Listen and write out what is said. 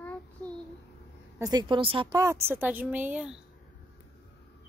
Aqui. Mas tem que pôr um sapato, você tá de meia.